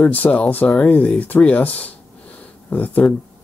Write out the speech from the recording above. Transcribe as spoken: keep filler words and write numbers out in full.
Third cell, sorry, the three S, or the third.